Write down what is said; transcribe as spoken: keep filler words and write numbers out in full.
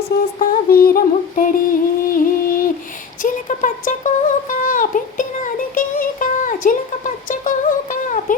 చేస్తా వీరముట్టడి. చిలక పచ్చ కోక పెట్టినది కేక, చిలక పచ్చ కోక.